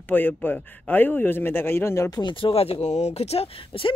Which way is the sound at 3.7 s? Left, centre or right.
Left.